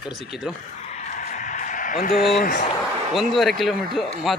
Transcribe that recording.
ಸಿಕ್ಕಿದ್ರು. 1.5 ಕಿಲೋಮೀಟ್ರ್.